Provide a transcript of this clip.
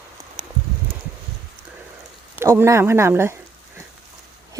อมน้ำขนาดเลย